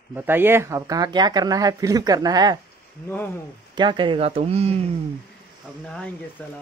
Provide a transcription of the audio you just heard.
बताइए अब कहाँ क्या करना है, फिलिप करना है? नो। क्या करेगा तुम? अब नहाएंगे साला।